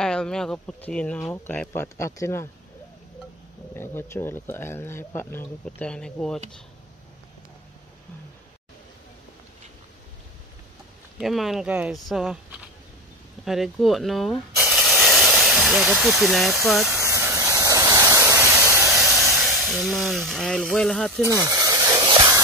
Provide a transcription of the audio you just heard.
Oil me I go put in now, because pot hot, you know. I go throw a little oil in the pot now, we put on the goat. Yeah man guys, so I the goat now. We go put in the pot. Yeah man, oil well hot, you know.